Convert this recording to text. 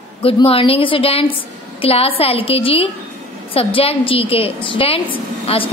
Good morning students, class LKG, subject GK। Students, आज का